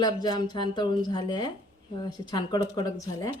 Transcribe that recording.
गुलाबजाम छान तळून झाले आहे, असे छान कडक कडक झाले आहे.